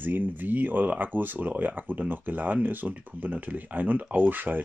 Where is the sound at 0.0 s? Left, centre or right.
Right.